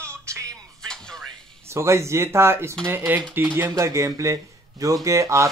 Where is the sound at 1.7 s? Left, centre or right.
Right.